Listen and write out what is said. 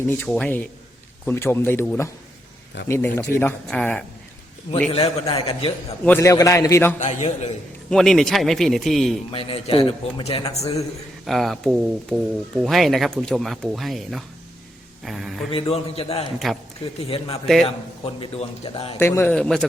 นี่โชว์ให้คุณผู้ชมได้ดูเนาะ ครับ นิดนึงนะพี่เนาะ งวดที่แล้วก็ได้กันเยอะครับ งวดที่แล้วก็ได้นะพี่เนาะ ได้เยอะเลย งวดนี้เนี่ยใช่ไหมพี่เนี่ยที่ ไม่แน่ใจนะผมไม่ใช่นักซื้อ ปู่ให้นะครับ คุณผู้ชมปู่ให้เนาะ คนมีดวงถึงจะได้ ครับ คือที่เห็นมาประจำคนมีดวงจะได้ แต่เมื่อสัก